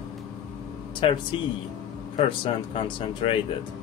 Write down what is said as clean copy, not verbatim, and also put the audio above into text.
30% concentrated.